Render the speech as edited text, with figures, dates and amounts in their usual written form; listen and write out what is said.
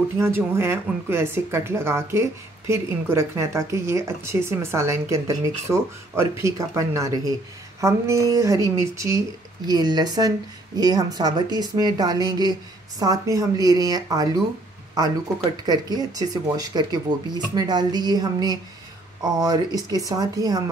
रोटियां जो हैं उनको ऐसे कट लगा के फिर इनको रखना है ताकि ये अच्छे से मसाला इनके अंदर मिक्स हो और फीकापन ना रहे। हमने हरी मिर्ची, ये लहसुन, ये हम साबुत ही इसमें डालेंगे। साथ में हम ले रहे हैं आलू, आलू को कट करके अच्छे से वॉश करके वो भी इसमें डाल दिए हमने। और इसके साथ ही हम